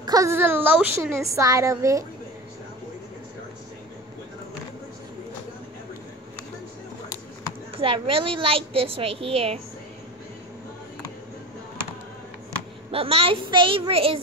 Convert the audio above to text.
Because of the lotion inside of it. Because I really like this right here. But my favorite is